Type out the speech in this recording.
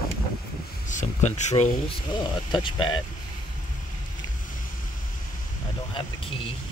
Some controls. Oh, a touchpad. I don't have the key.